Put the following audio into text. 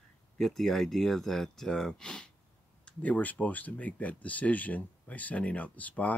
Get the idea that they were supposed to make that decision by sending out the spy.